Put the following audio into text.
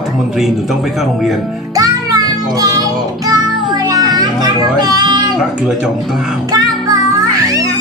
รัฐมนตรีหนูต้องไปเข้าโรงเรียน นายร้อยพระจุลจอมเกล้า